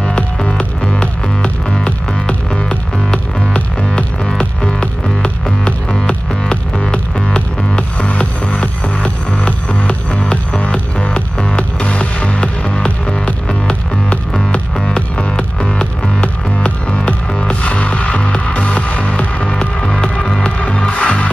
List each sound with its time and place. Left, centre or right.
0.0 s music: centre
15.8 s music: left